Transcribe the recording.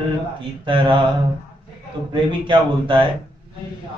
की तरह। तो प्रेमी क्या बोलता है?